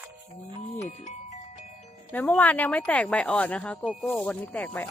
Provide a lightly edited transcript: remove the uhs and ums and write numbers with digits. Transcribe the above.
นี่ ในเมื่อวานยังไม่แตกใบอ่อนนะคะ โกโก้วันนี้แตกใบ